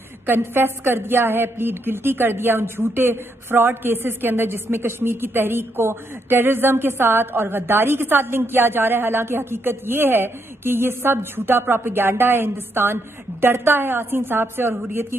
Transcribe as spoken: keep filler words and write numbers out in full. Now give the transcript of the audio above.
Confess कर दिया है, प्लीड गिल्टी कर दिया उन झूठे फ्रॉड केसेस के अंदर जिसमें कश्मीर की तहरीक को टेररिज्म के साथ और गद्दारी के साथ लिंक किया जा रहा है। हालांकि हकीकत ये है कि ये सब झूठा प्रोपेगेंडा है। हिंदुस्तान डरता है यासीन साहब से और हुर्रियत की।